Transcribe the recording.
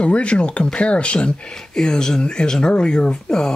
Original comparison is an earlier